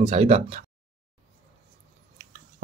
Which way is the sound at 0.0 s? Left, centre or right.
Right.